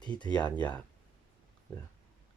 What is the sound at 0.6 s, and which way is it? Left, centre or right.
Speech, centre.